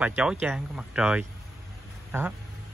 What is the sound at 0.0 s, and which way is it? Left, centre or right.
Speech, centre.